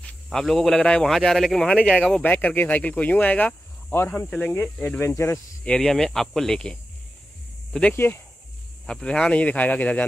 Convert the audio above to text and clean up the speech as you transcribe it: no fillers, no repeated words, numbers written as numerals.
आप लोगों को लग रहा है वहाँ जा रहा है, लेकिन वहाँ नहीं जाएगा, वो बैक करके साइकिल को यूँ आएगा और हम चलेंगे एडवेंचरस एरिया में आपको लेके। तो देखिए, अब रेहान नहीं दिखाएगा किधर जाना।